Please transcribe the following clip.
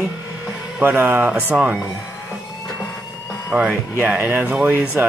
But a song. Alright, yeah, and as always,